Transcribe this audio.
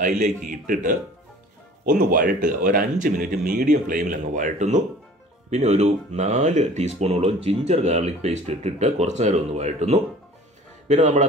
അതിലേക്ക് ഇട്ടിട്ട് ഒന്ന് വഴട്ടുക. ഒരു 5 മിനിറ്റ് മീഡിയം ഫ്ലെയിമിൽ അങ്ങ് വഴട്ടുന്നു. പിന്നെ ഒരു 4 ടീസ്പൂണോളം ginger garlic paste ഇട്ടിട്ട് കുറച്ച് നേരം ഒന്ന് വഴട്ടുന്നു. പിന്നെ നമ്മുടെ